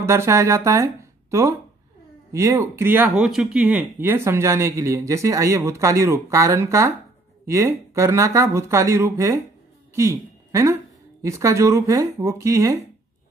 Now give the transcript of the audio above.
दर्शाया जाता है? तो ये क्रिया हो चुकी है ये समझाने के लिए। जैसे आइए भूतकाली रूप, कारण का ये करना का भूतकाली रूप है की, है ना, इसका जो रूप है वो की है।